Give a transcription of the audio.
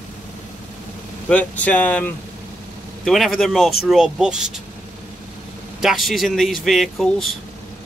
But they were never the most robust dashes in these vehicles.